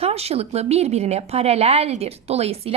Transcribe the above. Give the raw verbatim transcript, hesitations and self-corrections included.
Karşılıklı birbirine paraleldir. Dolayısıyla